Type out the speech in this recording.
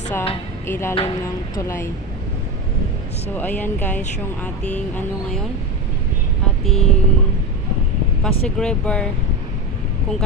Sa ilalim ng tulay. So ayan guys, yung ating ano ngayon, ating Pasig River. Kung